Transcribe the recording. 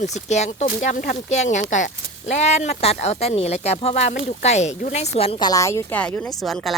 สิแกงต้มยำทำแกงหยังก็แล่นมาตัดเอาแต่นี่แหละจ้ะ เพราะว่ามันอยู่ใกล้ อยู่ในสวนก็หลายอยู่จ้ะ อยู่ในสวนก็หลาย